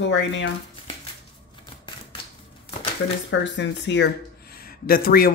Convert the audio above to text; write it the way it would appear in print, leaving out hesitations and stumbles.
Right now for this person's here, the Three of